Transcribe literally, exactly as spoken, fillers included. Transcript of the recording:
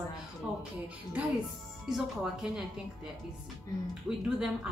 Exactly. Okay, guys, hizo kwa Wakenya I think they're easy. Mm. We do them.